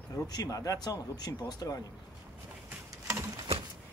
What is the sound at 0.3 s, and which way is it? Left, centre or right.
Speech, left.